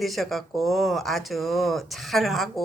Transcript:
되셔갖고 아주 잘하고.